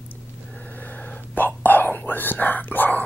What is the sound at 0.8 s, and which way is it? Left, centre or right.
Whispering, left.